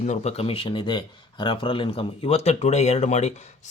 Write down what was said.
200 ರೂಪಾಯಿ ಕಮಿಷನ್ ಇದೆ. Referral income ಇವತ್ತೇ ಟುಡೇ ಎರಡು ಮಾಡಿ.